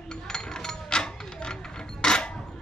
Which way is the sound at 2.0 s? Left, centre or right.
Left.